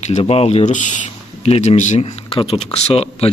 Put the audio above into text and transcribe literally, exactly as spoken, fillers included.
Şekilde bağlıyoruz. Ledimizin katodu kısa.